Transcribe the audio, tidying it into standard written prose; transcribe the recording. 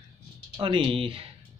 अनि।